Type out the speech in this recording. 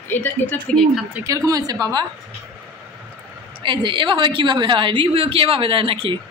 এটা থেকে খাচ্ছে। কিরকম হয়েছে বাবা? এই যে এভাবে কিভাবে হয় রিভিউ, কি এভাবে দেয় নাকি?